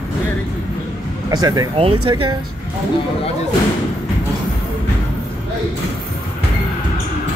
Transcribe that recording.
Yeah, they take cash. I said they only take cash? No, I just. Hey.